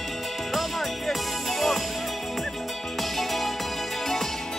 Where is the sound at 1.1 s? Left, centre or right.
Centre.